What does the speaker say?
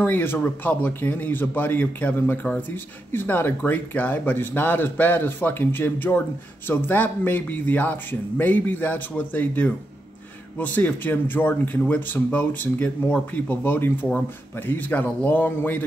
Is a Republican. He's a buddy of Kevin McCarthy's. He's not a great guy, but he's not as bad as fucking Jim Jordan. So that may be the option. Maybe that's what they do. We'll see if Jim Jordan can whip some votes and get more people voting for him, but he's got a long way to